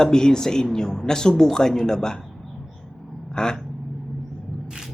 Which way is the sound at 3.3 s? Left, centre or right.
Centre.